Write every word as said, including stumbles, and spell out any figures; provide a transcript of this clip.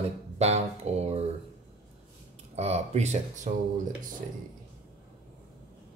Bank or uh, preset. So let's say.